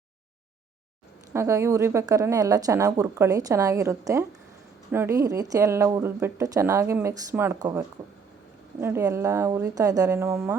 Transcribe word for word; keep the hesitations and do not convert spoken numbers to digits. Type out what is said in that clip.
ಹಾಗಾಗಿ ಹುರಿಬೇಕಾದ್ರೆ ಎಲ್ಲ ಚೆನ್ನಾಗಿ ಹುರ್ಕೊಳ್ಳಿ, ಚೆನ್ನಾಗಿರುತ್ತೆ. ನೋಡಿ, ಈ ರೀತಿ ಎಲ್ಲ ಹುರಿದ್ಬಿಟ್ಟು ಚೆನ್ನಾಗಿ ಮಿಕ್ಸ್ ಮಾಡ್ಕೋಬೇಕು. ನೋಡಿ, ಎಲ್ಲ ಹುರಿತಾ ಇದ್ದಾರೆ ನಮ್ಮಮ್ಮ.